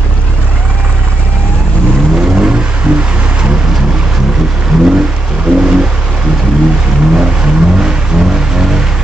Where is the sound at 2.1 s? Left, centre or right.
Right.